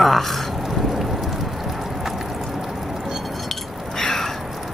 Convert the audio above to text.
Ach.